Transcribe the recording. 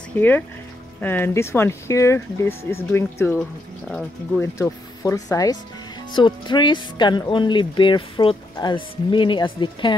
Here, and this one here, this is going to go into full size. So trees can only bear fruit as many as they can.